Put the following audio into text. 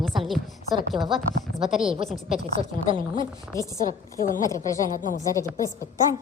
Nissan Leaf 40 кВт з батареєю 85% на даний момент, 240 км проїжджає на одному заряді без питань.